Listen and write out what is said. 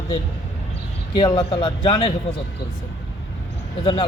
কে আল্লাহ তাআলা জানের হেফাজত করেছেন। এজন্য।